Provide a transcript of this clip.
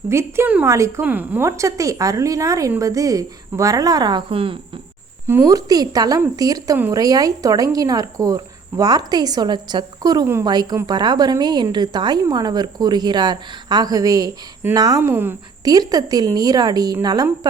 வித்யுன் மாலிக்கும் மோட்சத்தை அருளினார் என்பது வரலாறாகும். மூர்த்தி தலம் தீர்த்தம் முறையாய் தொடங்கினார்கோர் வார்த்தை சொல்ல சத்குருவும் வாய்க்கும் பராபரமே என்று தாயுமானவர் கூறுகிறார். ஆகவே நாமும் தீர்த்தத்தில் நீராடி நலம்.